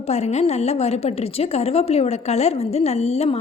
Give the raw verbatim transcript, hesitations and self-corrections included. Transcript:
பாருங்கள், நல்லா வறுபட்டுருச்சு. கருவேப்பிலையோட கலர் வந்து நல்லா.